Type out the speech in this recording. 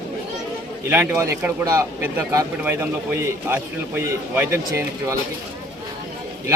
ఇలాంటి వాళ్ళు ఎక్కడ కూడా పెద్ద కార్పొరేట్ వైద్యంలో పోయి, హాస్పిటల్ పోయి వైద్యం చేయని వాళ్ళకి.